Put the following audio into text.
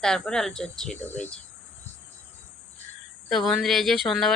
তারপরে আলু চচ্চড়ি দেবো। এই যে তো বন্ধুরা, এই যে সন্ধ্যাবেলা।